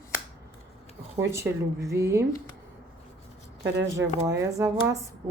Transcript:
Хоче любви, переживає за вас.